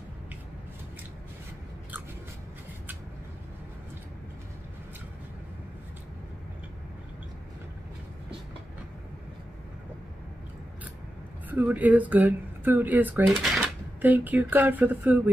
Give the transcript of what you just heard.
Food is good. Food is great. Thank you, God, for the food we